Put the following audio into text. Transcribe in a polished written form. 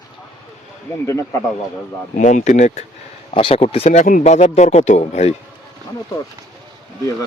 মন দিনে কাটা যাবে যা। মন তিনেক আশা করতেছেন। এখন বাজার দর কত ভাই? আমরা তো 2000।